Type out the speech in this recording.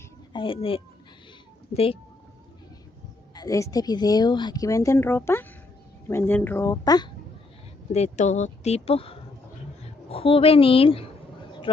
De este video. Aquí venden ropa de todo tipo, juvenil.